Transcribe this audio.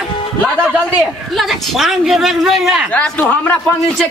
ला जाओ जल्दी। ल जा। पान के रख देंगे। यार तू हमरा पंगी छे।